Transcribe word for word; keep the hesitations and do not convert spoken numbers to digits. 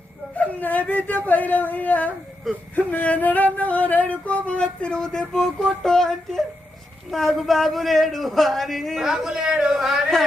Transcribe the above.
నా బిడ్డ పైలమయ్యా, నేనడన్న రేడు కోపం వచ్చి నువ్వు దెబ్బ కొట్టు అంటే నాకు బాబు లేడు అని. బాబు లేడు అని.